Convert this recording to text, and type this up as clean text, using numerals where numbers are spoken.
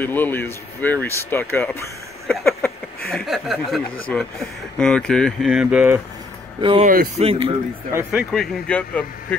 Lily is very stuck up. So, okay, and I think we can get a picture.